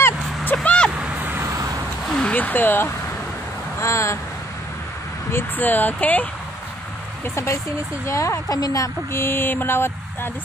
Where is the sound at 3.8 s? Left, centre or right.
Left.